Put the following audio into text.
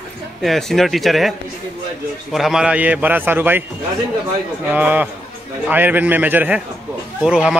Senior teacher है। और हमारा ये बड़ा सारू भाई आयरमैन में मेजर है। और वो हमारा।